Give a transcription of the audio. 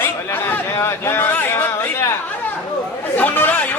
355, 350.